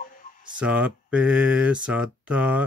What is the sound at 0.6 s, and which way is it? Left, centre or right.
Speech, centre.